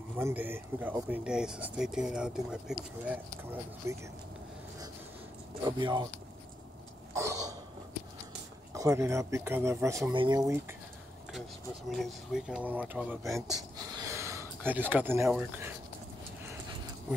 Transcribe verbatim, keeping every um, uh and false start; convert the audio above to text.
Monday, we got opening day, so stay tuned. I'll do my picks for that coming up this weekend. It'll be all cluttered up because of WrestleMania week, because WrestleMania is this week and I wanna watch all the events. I just got the network.